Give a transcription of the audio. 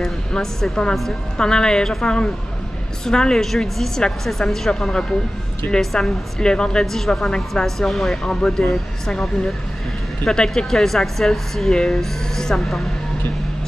Moi, c'est pas mal ça. Je vais faire souvent le jeudi, si la course est samedi, je vais prendre repos. Le samedi, le vendredi, je vais faire une activation en bas de 50 minutes. Peut-être quelques accels si ça me tente.